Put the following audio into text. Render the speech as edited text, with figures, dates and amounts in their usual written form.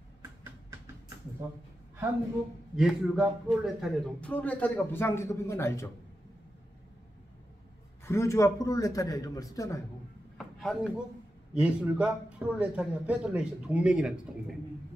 그래서 한국 예술가 프롤레타리아 프롤레타리아가 무산계급인 건 알죠? 부르주아 프롤레타리아 이런 말 쓰잖아요. 한국 예술가 프롤레타리아 Federation 동맹이라는 뜻, 동맹.